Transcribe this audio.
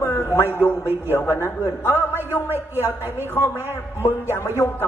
มึง ไม่ยุ่งไม่เกี่ยวกันนะเพื่อน เออ ไม่ยุ่งไม่เกี่ยวแต่มีข้อแม้ มึงอย่ามายุ่งกับ